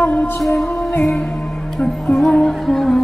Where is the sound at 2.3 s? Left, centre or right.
Centre.